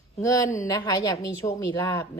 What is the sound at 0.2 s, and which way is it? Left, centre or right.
A woman's voice, centre.